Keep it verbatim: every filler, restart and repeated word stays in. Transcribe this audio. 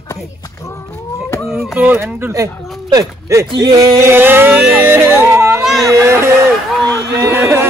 Entul. Endul. Eh, eh, eh. Cie. Cie.